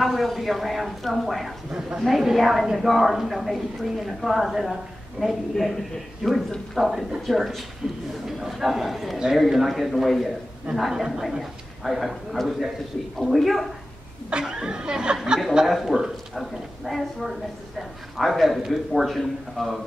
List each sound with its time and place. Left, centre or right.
0.0 s a woman's voice: centre
1.7 s speech: centre
2.0 s a woman's voice: centre
14.3 s speech: centre
15.6 s a woman's voice: centre
15.9 s speech: centre
16.8 s a woman's voice: centre